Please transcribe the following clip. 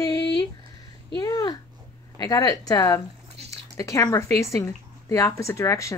Yeah, I got it, the camera facing the opposite direction.